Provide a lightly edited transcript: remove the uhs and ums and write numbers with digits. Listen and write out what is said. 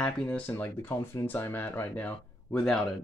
Happiness and like the confidence I'm at right now without it.